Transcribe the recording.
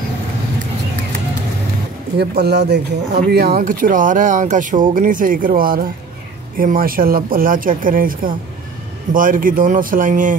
ये पल्ला देखें, अब ये आंख चुरा रहा है, आंख का शौक नहीं सही करवा रहा। ये माशाल्लाह पल्ला चेक करें इसका, बाहर की दोनों सलाइयाँ।